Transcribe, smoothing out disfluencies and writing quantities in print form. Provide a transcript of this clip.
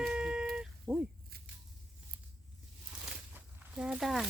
อุ้ย ยาได้